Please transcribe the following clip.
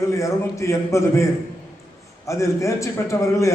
280 பேர். அதில் தேர்ச்சி பெற்றவர்கள்.